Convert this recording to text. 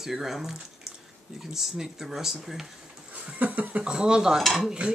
To your grandma. You can sneak the recipe. Hold on.